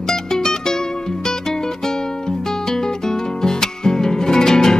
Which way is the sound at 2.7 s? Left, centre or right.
Centre.